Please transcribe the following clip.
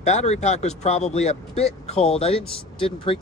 Battery pack was probably a bit cold. I didn't